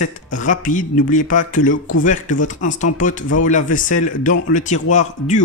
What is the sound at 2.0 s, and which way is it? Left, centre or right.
Speech, left.